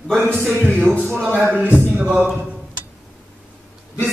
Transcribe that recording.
Going to say to you, so long I have been listening about.